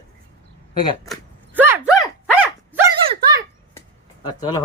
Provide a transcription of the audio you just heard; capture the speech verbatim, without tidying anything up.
होय का? सोड सोड, अरे सोड सोड सोड. अ, चल.